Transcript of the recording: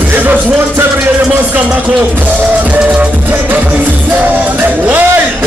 If it's one time of the year, you must come back home. Why?